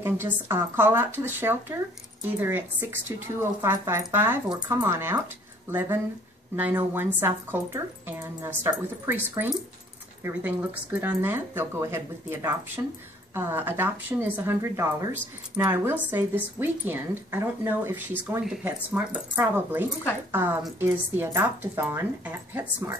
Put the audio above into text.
Can just call out to the shelter, either at 622-0555 or come on out, 11901 South Coulter, and start with a pre-screen. If everything looks good on that, they'll go ahead with the adoption. Adoption is $100. Now, I will say this weekend, I don't know if she's going to PetSmart, but probably, is the Adopt-a-thon at PetSmart.